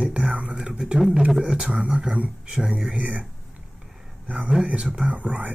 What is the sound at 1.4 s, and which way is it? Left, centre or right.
Speech, right.